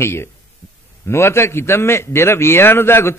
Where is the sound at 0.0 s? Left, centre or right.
Left.